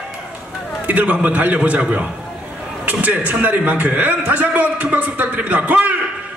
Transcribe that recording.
이들과 한번 달려보자고요. 축제 첫날인 만큼 다시 한번 큰 박수 부탁드립니다. 골!